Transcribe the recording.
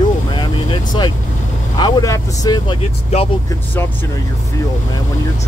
Fuel, man. I mean, it's like, I would have to say, like, it's double consumption of your fuel, man. When you're